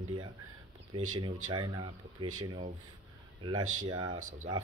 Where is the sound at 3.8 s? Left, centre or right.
Centre.